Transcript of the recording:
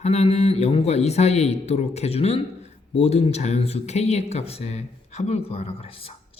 하나는 0과 2 사이에 있도록 해주는 모든 자연수 k의 값의 합을 구하라 그랬어.